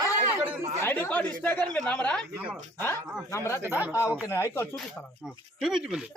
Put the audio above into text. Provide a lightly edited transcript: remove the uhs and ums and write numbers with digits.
ID card ఇస్తే కానీ మీరు నమ్మరా? ఆ? నమ్మరా కదా? ఓకే, నేను ఐడి కార్డు చూపిస్తాను. చూపించు ముందు.